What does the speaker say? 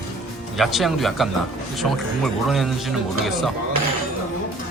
야채향도 약간 나. 정확히 국물 뭐로 냈는지는 모르겠어.